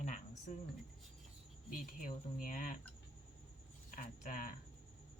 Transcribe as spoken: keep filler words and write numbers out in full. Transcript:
หนังซึ่ง detail ตรงเนี้ย อาจจะ